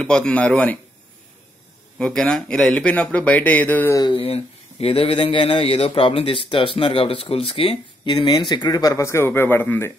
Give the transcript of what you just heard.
వెళ్ళిపోతున్నారు అని. ఓకేనా? ఇలా వెళ్ళిపోయినప్పుడు బయట ఏదో విధంగా అయినా ఏదో ప్రాబ్లం తెస్తున్నారు కాబట్టి స్కూల్స్కి ఇది మెయిన్ సెక్యూరిటీ పర్పస్గా ఉపయోగపడుతుంది.